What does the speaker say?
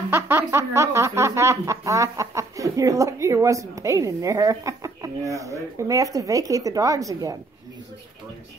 Thanks for your help, Susie. You're lucky there wasn't paint in there. Yeah, right. We may have to vacate the dogs again. Jesus Christ.